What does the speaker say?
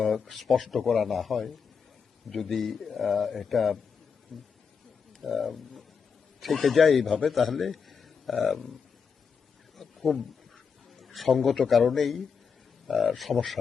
স্পষ্ট করা না হয়, যদি এটা থেকে যায় এইভাবে, তাহলে খুব সঙ্গত কারণেই সমস্যা।